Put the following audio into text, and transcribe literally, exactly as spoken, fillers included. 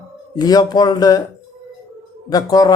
Leopold ബെക്കോറ.